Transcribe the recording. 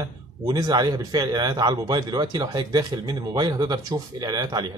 ونزل عليها بالفعل إعلانات على الموبايل دلوقتي. لو حضرتك داخل من الموبايل هتقدر تشوف الإعلانات عليها.